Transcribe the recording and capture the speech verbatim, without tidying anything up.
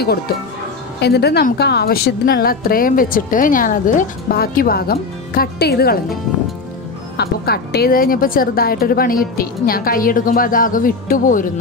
കൊടുത്തു. എന്നിട്ട് നമുക്ക് ആവശ്യത്തിനുള്ള അത്രയും വെച്ചിട്ട് ഞാനത് ബാക്കി ഭാഗം കട്ട് ചെയ്ത് കളഞ്ഞു. അപ്പോൾ കട്ട് ചെയ്ത് കഴിഞ്ഞപ്പോൾ ചെറുതായിട്ടൊരു പണി കിട്ടി. ഞാൻ കൈയെടുക്കുമ്പോൾ അതാകെ വിട്ടുപോരുന്നു.